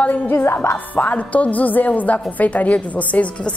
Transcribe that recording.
Podem desabafar todos os erros da confeitaria de vocês, o que vocês